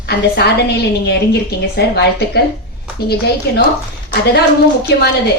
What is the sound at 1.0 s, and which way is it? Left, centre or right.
A woman's voice, left.